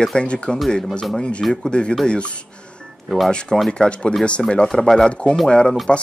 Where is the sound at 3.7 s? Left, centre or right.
Left.